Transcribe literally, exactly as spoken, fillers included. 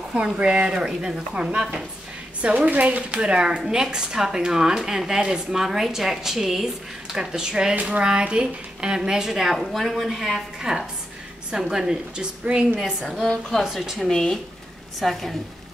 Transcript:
Cornbread or even the corn muffins. So we're ready to put our next topping on, and that is Monterey Jack cheese. I've got the shredded variety, and I've measured out one and one half cups. So I'm going to just bring this a little closer to me so I can